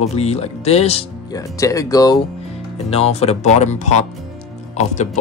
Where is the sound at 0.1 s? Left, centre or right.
Centre.